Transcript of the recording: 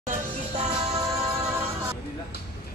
Kita.